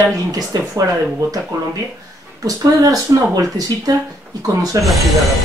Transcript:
Alguien que esté fuera de Bogotá, Colombia, pues puede darse una vueltecita y conocer la ciudad.